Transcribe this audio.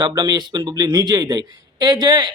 সব আমি এসপেন বুবলি নিজেই দেয়। এই যে।